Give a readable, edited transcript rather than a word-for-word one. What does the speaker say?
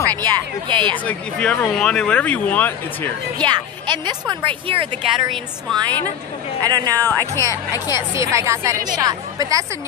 Friend, yeah. It's like if you ever wanted, whatever you want, it's here. Yeah, and this one right here, the Gadarene swine. I don't know, I can't see if I got that in shot, but that's a new.